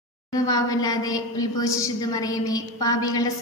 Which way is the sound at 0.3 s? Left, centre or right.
Centre.